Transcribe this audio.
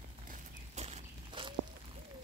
(no speech)